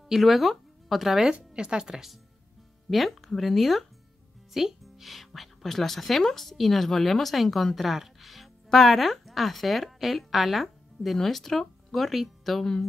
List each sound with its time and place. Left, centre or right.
0.1 s speech: centre
1.3 s speech: centre
2.9 s a woman's voice: centre